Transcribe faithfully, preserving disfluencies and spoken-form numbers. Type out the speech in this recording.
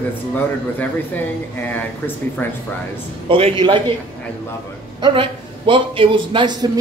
It's loaded with everything and crispy French fries. Okay, you like it? I love it. All right. Well, it was nice to meet.